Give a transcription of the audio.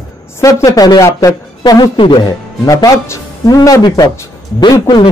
सबसे पहले आप तक पहुंचती रहे। न पक्ष न विपक्ष, बिल्कुल।